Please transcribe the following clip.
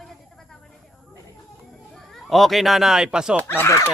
Okay, nanay, pasok. Number 10.